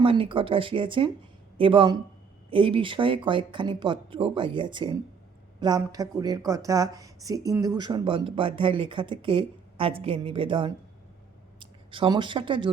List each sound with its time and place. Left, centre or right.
0.0 s speech: centre